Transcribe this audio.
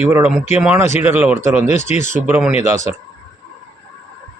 இவரோட முக்கியமான சீடரில் ஒருத்தர் வந்து ஸ்ரீ சுப்பிரமணியதாசர்.